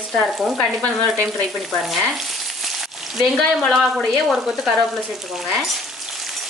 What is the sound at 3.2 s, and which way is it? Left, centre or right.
A woman's voice, centre.